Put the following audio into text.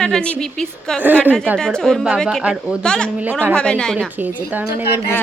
নিবি, পিস কাটা যেটা আছে তারপর ওর বাবা আর ও দুজনে মিলে কাড়াকাড়ি করে খেয়েছে। তার মানে এবার।